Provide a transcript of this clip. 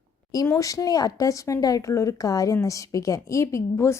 Emotionally attachment ആയിട്ടുള്ള ഒരു കാര്യം നശിപ്പിക്കാൻ ഈ ബിഗ് ബോസ്.